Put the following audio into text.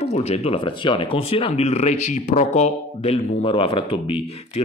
Sconvolgendo la frazione, considerando il reciproco del numero A fratto B. Ti